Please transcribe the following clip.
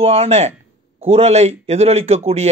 குரலை எதிரொலிக்கக்கூடிய.